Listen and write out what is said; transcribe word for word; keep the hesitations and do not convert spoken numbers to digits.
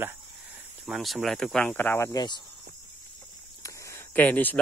Cuman sebelah itu kurang kerawat guys. Oke, di sebelah.